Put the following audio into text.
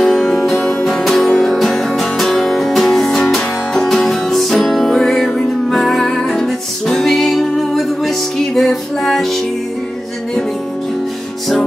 Somewhere in a mind that's swimming with whiskey, there flashes an image of some.